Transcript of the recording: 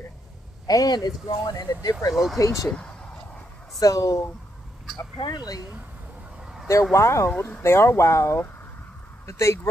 And it's growing in a different location. So apparently they're wild. They are wild, but they grow.